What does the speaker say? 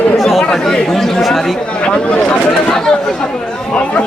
সহপাঠী, বন্ধু, শারিক।